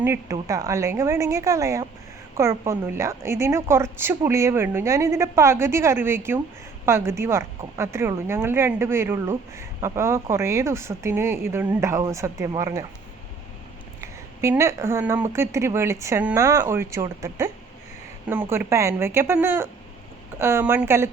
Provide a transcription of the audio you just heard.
ഇട്ടു കേട്ടോ, അല്ലെങ്കിൽ വേണമെങ്കിൽ കളയാം, കുഴപ്പമൊന്നുമില്ല. ഇതിന് കുറച്ച് പുളിയേ വേണ്ടു. ഞാനിതിന്റെ പകുതി കറി വയ്ക്കും, പകുതി വറക്കും, അത്രയേ ഉള്ളൂ. ഞങ്ങൾ രണ്ട് പേരുള്ളൂ. അപ്പോൾ കുറേ ദിവസത്തിന് ഇതുണ്ടാവും സത്യം പറഞ്ഞാൽ. പിന്നെ നമുക്ക് ഇത്തിരി വെളിച്ചെണ്ണ ഒഴിച്ചു കൊടുത്തിട്ട് നമുക്കൊരു പാൻ വയ്ക്കാം. അപ്പം ഒന്ന് മൺകലത്തിൽ.